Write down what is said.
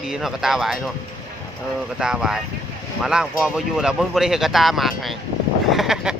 ดีเนาะกระตาหวายเนาะ เออกระตาหวาย มาล่างพอบ่อยู่แล้วบ่ได้เฮ็ดกระตาหมากไง